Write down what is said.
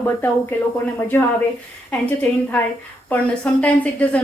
બતાવું કે લોકોને મજા આવે, એન્ટરટેન થાય, પણ sometimes it doesn't.